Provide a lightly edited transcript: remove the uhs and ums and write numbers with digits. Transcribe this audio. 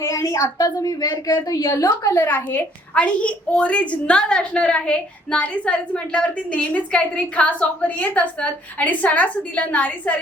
आणि आता जो मी वेअर केला तो येलो कलर आहे आणि ही ओरिजिनल असणार आहे. नारी सारीज म्हटल्यावरती नेहमीच काहीतरी खास ऑफर येत असतात आणि सणासुदीला नारी सारी.